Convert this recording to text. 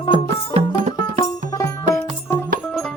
(no speech)